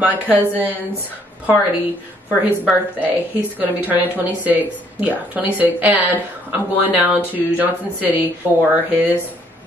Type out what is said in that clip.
My cousin's party for his birthday. He's gonna be turning 26. Yeah, 26. And I'm going down to Johnson City for his